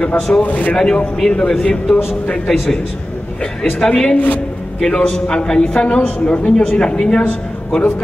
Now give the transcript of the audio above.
Que pasó en el año 1936. Está bien que los alcañizanos, los niños y las niñas, conozcan.